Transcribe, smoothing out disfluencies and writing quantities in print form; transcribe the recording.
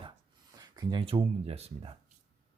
굉장히 좋은 문제였습니다.